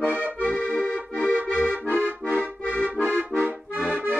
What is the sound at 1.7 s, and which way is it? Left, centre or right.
Accordion, right.